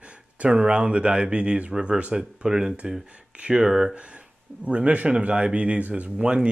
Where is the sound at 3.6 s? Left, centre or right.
Centre.